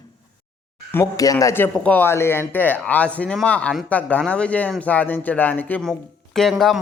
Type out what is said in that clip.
ముఖ్యంగా చెప్పుకోవాలి అంటే ఆ సినిమా అంత ఘన విజయం సాధించడానికి ముఖ్యంగా